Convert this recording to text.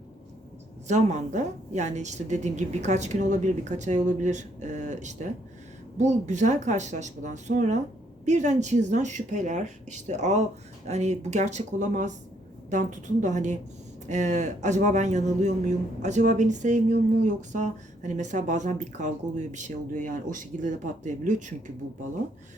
Zamanda yani işte dediğim gibi birkaç gün olabilir, birkaç ay olabilir, işte. Bu güzel karşılaşmadan sonra birden içinizden şüpheler, işte hani bu gerçek olamazdan tutun da hani acaba ben yanılıyor muyum? Acaba beni sevmiyor mu yoksa hani mesela bazen bir kavga oluyor, bir şey oluyor, yani o şekilde de patlayabiliyor çünkü bu balon.